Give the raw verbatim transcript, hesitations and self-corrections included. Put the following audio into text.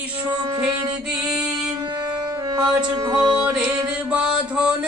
সুখের দিন, আজ ঘরের বাঁধন।